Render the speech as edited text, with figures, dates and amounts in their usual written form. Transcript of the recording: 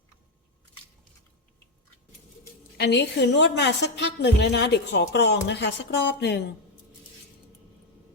อันนี้คือนวดมาสักพักหนึ่งแล้วนะ เดี๋ยวขอกรองนะคะ สักรอบหนึ่ง